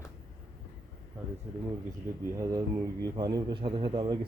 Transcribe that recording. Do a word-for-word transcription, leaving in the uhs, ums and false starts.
আর এই সাইডে মুরগি ছিল দুই হাজার মুরগি। পানি উঠার সাথে সাথে আমরা।